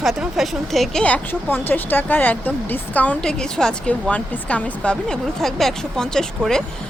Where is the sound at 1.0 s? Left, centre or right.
Left.